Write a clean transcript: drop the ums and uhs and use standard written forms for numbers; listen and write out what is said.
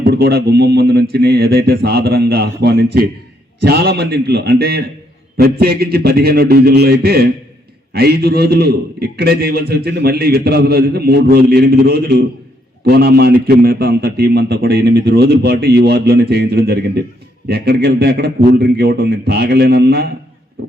ఇప్పుడు కూడా గుమ్మం ముందు నుంచి ఏదైతే సాదరంగా ఆహ్వానించి చాలా మంది ఇంట్లో, అంటే ప్రత్యేకించి 15వ డివిజన్లో అయితే 5 రోజులు ఇక్కడే చేయవలసి వచ్చింది. మళ్ళీ విత్తరాజు రోజు అయితే 3 రోజులు, 8 రోజులు కోనమాణిక్యం మిగతా అంతా టీం అంతా కూడా 8 రోజుల పాటు ఈ వార్డులోనే చేయించడం జరిగింది. ఎక్కడికి వెళ్తే అక్కడ కూల్ డ్రింక్ ఇవ్వటం, నేను తాగలేనన్నా.